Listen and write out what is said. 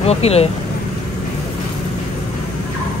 2 kilo ya?